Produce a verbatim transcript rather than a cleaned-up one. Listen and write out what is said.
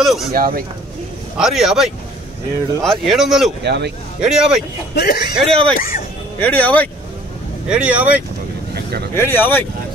యాభై ఆరు యాభై ఏడు ఏడు వందలు యాభై ఏడు యాభై ఏడు యాభై ఏడు యాభై ఏడు యాభై ఏడు యాభై.